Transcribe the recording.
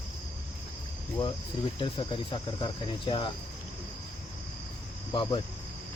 व श्री विठ्ठल सहकारी साखर कारखान्याच्या बाबत.